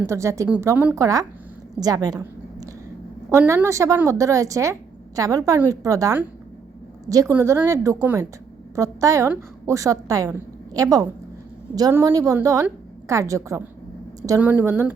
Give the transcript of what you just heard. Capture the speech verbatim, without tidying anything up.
আন্তর্জাতিক ভ্রমণ করা যাবে না। অন্যান্য সেবার মধ্যে রয়েছে ট্রাভেল পারমিট প্রদান, যে কোনো ধরনের ডকুমেন্ট প্রত্যয়ন ও সত্যায়ন এবং জন্ম নিবন্ধন কার্যক্রম। জন্ম নিবন্ধন।